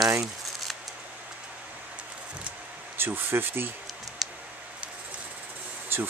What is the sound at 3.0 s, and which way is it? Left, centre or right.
Speech, right.